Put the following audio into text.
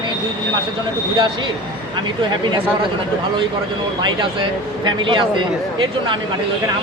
আমি 2-3 মাসের জন্য একটু ঘুরে আসি, আমি একটু হ্যাপিনেস করার জন্য, একটু ভালোই করার জন্য, ওর লাইট আছে, ফ্যামিলি আছে, এর জন্য আমি পাঠিয়ে। ওখানে।